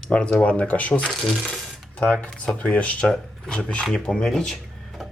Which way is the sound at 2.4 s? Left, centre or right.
Left.